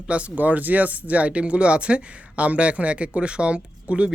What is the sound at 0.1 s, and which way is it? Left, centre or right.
Speech, right.